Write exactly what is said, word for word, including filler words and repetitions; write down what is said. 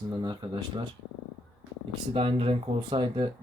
Arkadaşlar. İkisi de aynı renk olsaydı.